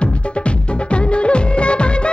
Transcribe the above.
కనులున్న.